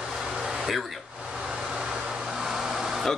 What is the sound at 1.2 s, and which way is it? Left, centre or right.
Vehicle, centre.